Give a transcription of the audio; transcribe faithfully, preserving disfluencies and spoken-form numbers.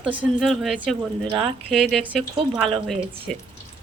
কত সুন্দর হয়েছে বন্ধুরা, খেয়ে দেখছে খুব ভালো হয়েছে।